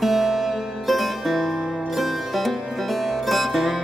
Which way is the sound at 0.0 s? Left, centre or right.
Centre.